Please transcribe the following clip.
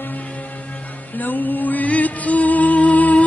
لو يطول.